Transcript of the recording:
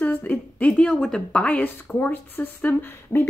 They deal with the biased court system. Maybe.